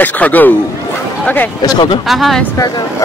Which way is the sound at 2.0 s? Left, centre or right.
Centre.